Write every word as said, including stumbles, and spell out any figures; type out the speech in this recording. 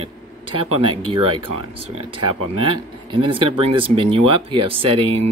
Tap on that gear icon. So we're gonna tap on that, and then it's gonna bring this menu up. You have settings,